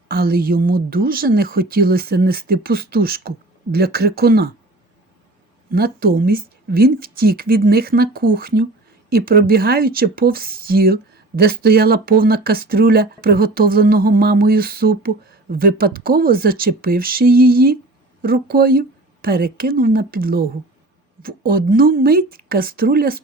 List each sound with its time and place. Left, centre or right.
0.1 s speech: right
5.7 s speech: right